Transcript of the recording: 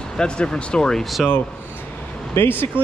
That's a different story. So basically,